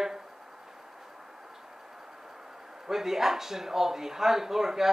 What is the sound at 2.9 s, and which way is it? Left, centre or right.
Speech, centre.